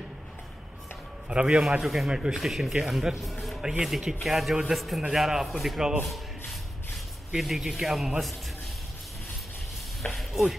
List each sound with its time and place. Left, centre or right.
1.3 s a man's voice: centre
1.6 s a man's voice: centre
7.3 s a man's voice: centre
10.1 s speech: centre